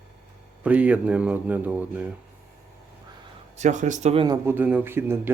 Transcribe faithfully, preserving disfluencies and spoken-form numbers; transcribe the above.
Приєднуємо одне до одної. Ця хрестовина буде необхідна для